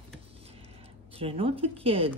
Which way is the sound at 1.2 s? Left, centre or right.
Centre.